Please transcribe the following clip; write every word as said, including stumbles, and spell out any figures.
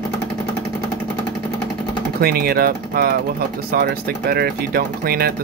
And cleaning it up uh, will help the solder stick better. If you don't clean it, the